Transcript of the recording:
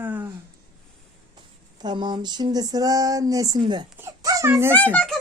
Tamam, şimdi sıra Nesim'de. Şimdi Nesim.